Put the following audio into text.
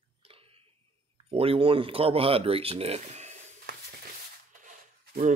41 carbohydrates in that. We're